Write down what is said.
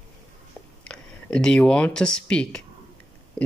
Do you want to speak?